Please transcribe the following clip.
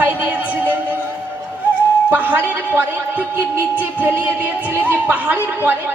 দিয়েছিলেন, পাহাড়ের পরের থেকে নিচে ফেলিয়ে দিয়েছিলেন, যে পাহাড়ের পরের।